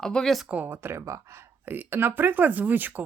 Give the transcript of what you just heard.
Обов'язково треба. Наприклад, звичку.